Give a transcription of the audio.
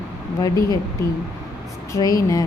வடிகட்டி, ஸ்ட்ரெயினர்.